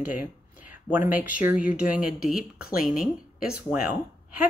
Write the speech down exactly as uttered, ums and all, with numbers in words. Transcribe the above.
Do. Want to make sure you're doing a deep cleaning as well. Have